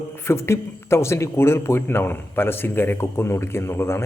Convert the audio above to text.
50,000 കൂടുതൽ പോയിട്ടുണ്ടാവണം പലസ്തീൻകാരെ കൊന്നൊടുക്കി എന്നുള്ളതാണ്.